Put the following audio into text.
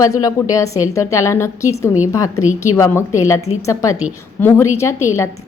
बाजूला कुठे असेल तर त्याला नक्कीच तुम्ही भाकरी किंवा मग तेलातली चपाती मोहरीच्या तेलात.